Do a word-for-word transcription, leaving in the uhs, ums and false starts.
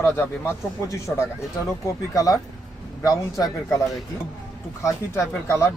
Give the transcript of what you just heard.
করা যাবে মাত্র পঁচিশশো টাকা। এটা হলো copy colour, brown টাইপের কালার আর কি, একটু খাকি টাইপের কালার।